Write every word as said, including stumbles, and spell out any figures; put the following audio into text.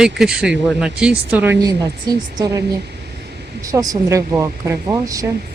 І кишило на тій стороні, на цій стороні. Зараз он рибак рибачить.